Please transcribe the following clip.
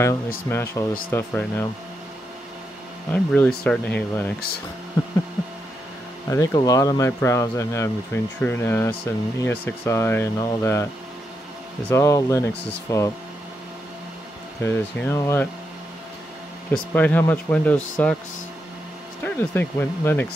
Violently smash all this stuff right now. I'm really starting to hate Linux. I think a lot of my problems I'm having between TrueNAS and ESXi and all that is all Linux's fault. Because you know what? Despite how much Windows sucks, I'm starting to think Linux